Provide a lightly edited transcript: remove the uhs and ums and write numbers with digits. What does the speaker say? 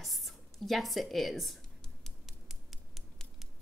Yes, it is.